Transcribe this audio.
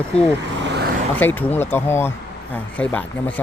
ครูเอาใส่ถุงแล้วก็ห่อใส่บาตรยามมื้อเช้า